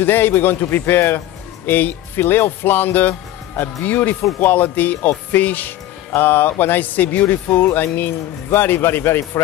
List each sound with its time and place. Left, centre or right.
0.0 s speech: left